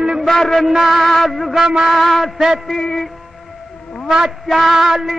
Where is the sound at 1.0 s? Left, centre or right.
Centre.